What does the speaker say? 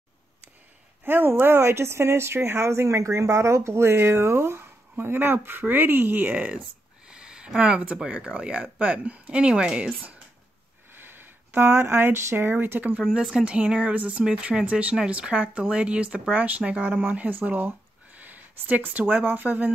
Hello, I just finished rehousing my Greenbottle Blue. Look at how pretty he is. I don't know if it's a boy or girl yet, but anyways, thought I'd share. We took him from this container. It was a smooth transition. I just cracked the lid, used the brush, and I got him on his little sticks to web off of in